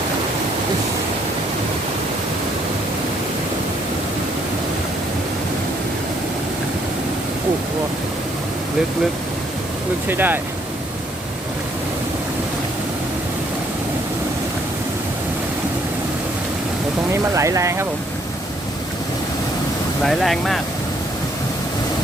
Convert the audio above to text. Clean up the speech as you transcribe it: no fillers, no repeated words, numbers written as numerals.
โอ้โห ลึกลึก ลึกใช้ได้ โอ้ตรงนี้มันไหลแรงครับผม ไหลแรงมาก